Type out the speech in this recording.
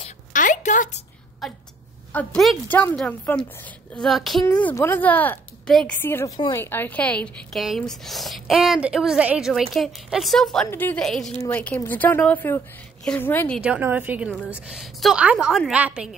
I got a big dum-dum from the Kings, one of the big Cedar Point arcade games, and it was the age and weight game. It's so fun to do the age and weight games. You don't know if you're gonna win, you don't know if you're gonna lose. So I'm unwrapping.